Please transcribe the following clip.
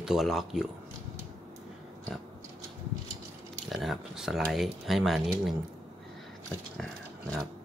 ตัวล็อกอยู่ ครับ เดี๋ยวนะครับสไลด์ให้มานิดนึง นะครับ